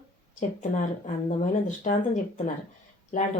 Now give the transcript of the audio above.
చెప్తున్నారు. అందమైన దృష్టాంతం చెప్తున్నారు. ఇలాంటి.